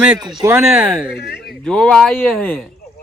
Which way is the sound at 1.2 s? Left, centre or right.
Left.